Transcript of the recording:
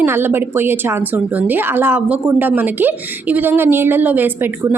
నల్లబడిపోయే chance ఉంటుంది. అలా అవ్వకుండా మనకి ఈ విధంగా నీళ్ళల్లో వేసి పెట్టుకున్న.